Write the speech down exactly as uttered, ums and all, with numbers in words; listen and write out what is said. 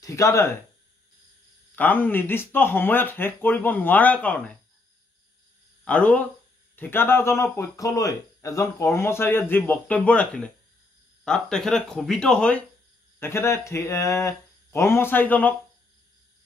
ঠিকাদাৰে কাম নিৰ্দিষ্ট সময়ত শেষ কৰিব নোৱাৰাৰ কাৰণে আৰু ঠিকাদাৰজনৰ পক্ষ লৈ এজন কৰ্মচাৰীয়ে যি বক্তব্য ৰাখিলে, তাত তেখেতে ক্ষোভিত হৈ তেখেতে কৰ্মচাৰীজনক।